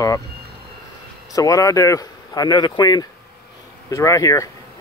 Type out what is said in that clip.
Up. So what I do, I know the queen is right here.